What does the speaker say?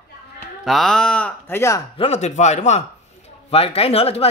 Đó, thấy chưa? Rất là tuyệt vời đúng không? Và cái nữa là chúng ta.